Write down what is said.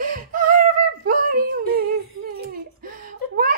Everybody leave me. What?